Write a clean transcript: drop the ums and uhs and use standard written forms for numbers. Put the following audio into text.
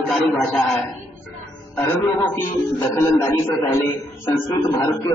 आधिकारिक भाषा है। अरब लोगों की दखलंदाजी से पहले संस्कृत भारत के।